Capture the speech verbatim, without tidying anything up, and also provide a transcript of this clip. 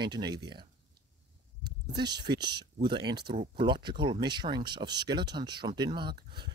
Scandinavia. This fits with the anthropological measurings of skeletons from Denmark.